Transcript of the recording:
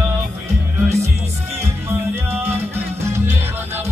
Российский моряк.